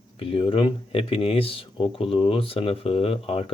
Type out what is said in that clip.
Biliyorum hepiniz okulu, sınıfı,